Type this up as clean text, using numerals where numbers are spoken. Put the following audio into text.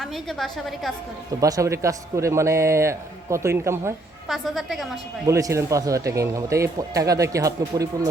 আমি এই যে বাসা বাড়ি কাজ করি। তো বাসা বাড়ির কাজ করে মানে কত ইনকাম হয়? 5,000 টাকা মাসে পাই। বলেছিলেন 5,000 টাকা ইনকাম। তো এই টাকাটা কি আপনি পরিপূর্ণ?